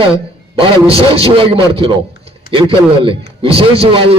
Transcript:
ಬಹಳ ವಿಶೇಷವಾಗಿ ಮಾಡ್ತೀವಿ ನಾವು ಇಳಕಲ್ನಲ್ಲಿ ವಿಶೇಷವಾಗಿ.